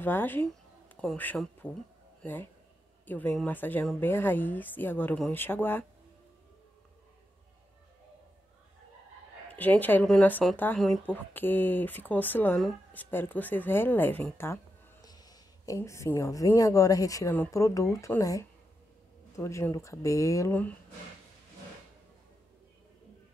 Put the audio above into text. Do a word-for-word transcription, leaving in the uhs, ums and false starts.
Lavagem com o shampoo, né? Eu venho massageando bem a raiz e agora eu vou enxaguar. Gente, a iluminação tá ruim porque ficou oscilando. Espero que vocês relevem, tá? Enfim, ó, vim agora retirando o produto, né? Todinho do cabelo.